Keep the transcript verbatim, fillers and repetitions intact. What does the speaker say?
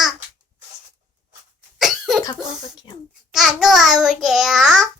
갖고 와볼게요. 갖고 와볼게요.